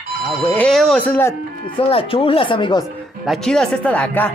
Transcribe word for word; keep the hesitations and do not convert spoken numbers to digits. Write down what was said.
A huevo, esa es la, son las chulas, amigos. La chida es esta de acá.